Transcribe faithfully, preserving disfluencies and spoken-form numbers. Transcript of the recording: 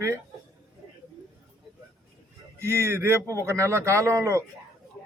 ఈ రేపు ఒక నెల కాలంలో.